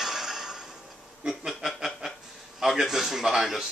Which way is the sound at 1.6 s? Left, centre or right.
Centre.